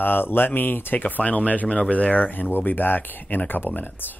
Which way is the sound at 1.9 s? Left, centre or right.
Left.